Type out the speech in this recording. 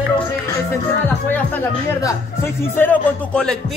Esa entrada fue hasta la mierda. Soy sincero con tu colectivo.